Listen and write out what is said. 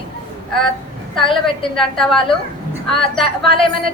తగలబెట్టిండ్రంట వాళ్ళు. వాళ్ళు ఏమైనా.